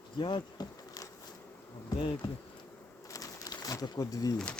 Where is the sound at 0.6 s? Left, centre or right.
Left.